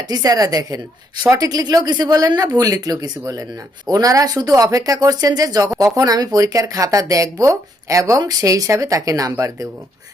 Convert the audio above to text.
টিচাররা দেখেন, সঠিক লিখলেও কিছু বলেন না, ভুল লিখলেও কিছু বলেন না। ওনারা শুধু অপেক্ষা করছেন যে কখন আমি পরীক্ষার খাতা দেখব এবং সেই হিসাবে তাকে নাম্বার দেব।